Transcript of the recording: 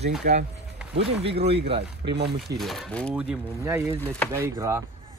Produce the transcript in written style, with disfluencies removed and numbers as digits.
Женька, будем в игру играть в прямом эфире? Будем. У меня есть для тебя игра.